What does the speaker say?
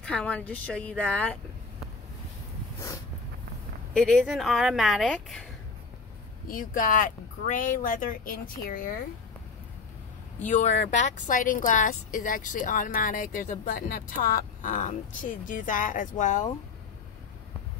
Kind of wanted to show you that. It is an automatic. You've got gray leather interior. Your back sliding glass is actually automatic. There's a button up top to do that as well.